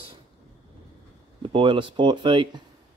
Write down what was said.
The boiler support feet.